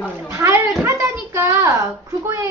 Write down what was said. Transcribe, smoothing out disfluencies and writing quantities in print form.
달 사자니까 그거에.